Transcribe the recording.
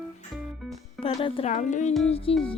Перетравлюю її.